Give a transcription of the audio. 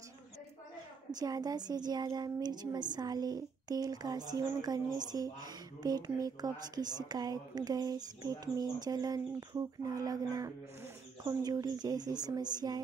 ज़्यादा से ज़्यादा मिर्च मसाले तेल का सेवन करने से पेट में कब्ज़ की शिकायत, गैस, पेट में जलन, भूख न लगना, कमजोरी जैसी समस्याएं।